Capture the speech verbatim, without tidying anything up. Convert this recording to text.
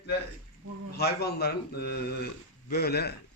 Hayvanların e, böyle.